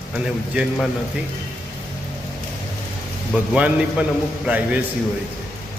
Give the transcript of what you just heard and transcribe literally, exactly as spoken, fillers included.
અને ઉજ્જૈનમાં નથી. ભગવાનની પણ અમુક પ્રાઇવેસી હોય છે.